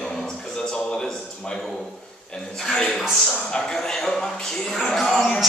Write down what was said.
Because that's all it is. It's Michael and his kid. My son. I gotta help my kid. I'm calling you.